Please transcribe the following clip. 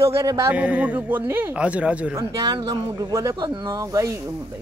के अरे बाबु मुटु पोल्ने। हजुर हजुर। अनि त्यहाँबाट त मुटु पोलेको नगई।